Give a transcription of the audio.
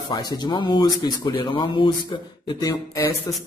Faixa de uma música, escolher uma música. Eu tenho estas.